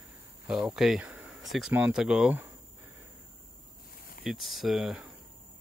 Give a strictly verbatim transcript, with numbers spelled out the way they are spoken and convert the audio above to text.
Uh, okay, six months ago it's uh,